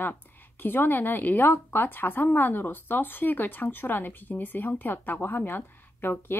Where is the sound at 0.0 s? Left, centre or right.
Left.